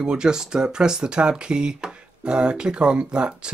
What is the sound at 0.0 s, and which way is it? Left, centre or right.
Speech, centre.